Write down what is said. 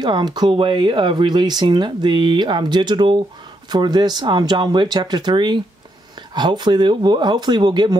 Cool way of releasing the digital for this John Wick Chapter 3. Hopefully we'll get more.